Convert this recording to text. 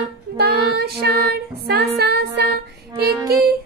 বাসার সা সা সা একি।